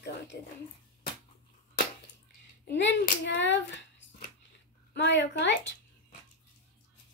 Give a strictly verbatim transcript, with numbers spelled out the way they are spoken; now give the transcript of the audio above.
Going through them. And then we have Mario Kart.